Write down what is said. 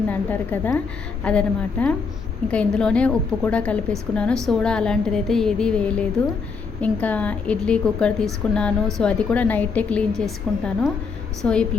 అంటారు కదా, అదనమాట. ఇంకా ఇందులోనే ఉప్పు కూడా కలిపేసుకున్నాను. సోడా అలాంటిది అయితే ఏదీ వేయలేదు. ఇంకా ఇడ్లీ కుక్కర్ తీసుకున్నాను. సో అది కూడా నైటే క్లీన్ చేసుకుంటాను. సో ఈ.